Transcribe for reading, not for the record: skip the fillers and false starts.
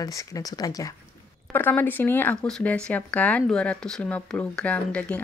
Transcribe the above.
Di screenshot aja. Pertama di sini aku sudah siapkan 250 gram daging.